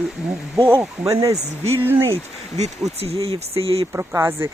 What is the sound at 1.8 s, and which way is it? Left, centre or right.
Speech, right.